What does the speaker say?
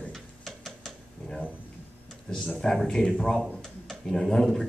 You know, this is a fabricated problem. You know, none of the